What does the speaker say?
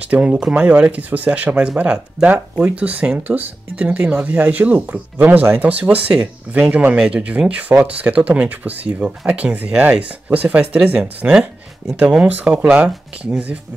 Ter um lucro maior aqui se você achar mais barato. Dá R$ 839 de lucro. Vamos lá, então se você vende uma média de 20 fotos, que é totalmente possível, a R$ 15, você faz 300, né? Então vamos calcular 15.